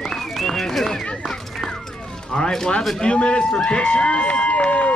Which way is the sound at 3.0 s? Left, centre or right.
Left.